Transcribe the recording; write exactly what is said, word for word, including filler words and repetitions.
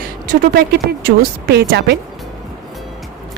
ছোটো প্যাকেটের জুস পেয়ে যাবেন।